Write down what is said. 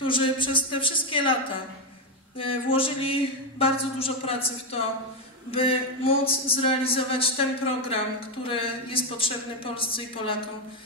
Którzy przez te wszystkie lata włożyli bardzo dużo pracy w to, by móc zrealizować ten program, który jest potrzebny Polsce i Polakom.